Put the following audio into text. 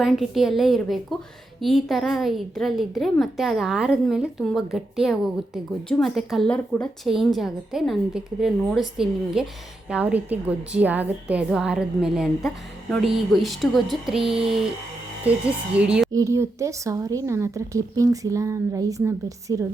ಕ್ವಾಂಟಿಟಿಯಲ್ಲೇ ಇರಬೇಕು. ಈ ಥರ ಇದರಲ್ಲಿದ್ದರೆ ಮತ್ತು ಅದು ಆರಿದ ಮೇಲೆ ತುಂಬ ಗಟ್ಟಿಯಾಗಿ ಹೋಗುತ್ತೆ ಗೊಜ್ಜು, ಮತ್ತು ಕಲ್ಲರ್ ಕೂಡ ಚೇಂಜ್ ಆಗುತ್ತೆ. ನಾನು ಬೇಕಿದ್ದರೆ ನೋಡಿಸ್ತೀನಿ ನಿಮಗೆ ಯಾವ ರೀತಿ ಗೊಜ್ಜು ಆಗುತ್ತೆ ಅದು ಆರಿದ ಮೇಲೆ ಅಂತ. ನೋಡಿ, ಈಗ ಇಷ್ಟು ಗೊಜ್ಜು 3 kgs ಹಿಡಿಯುತ್ತೆ. ಸಾರಿ, ನನ್ನ ಹತ್ರ ಕ್ಲಿಪ್ಪಿಂಗ್ಸ್ ಇಲ್ಲ, ನಾನು ರೈಸ್ನ ಬೆರೆಸಿರೋದು.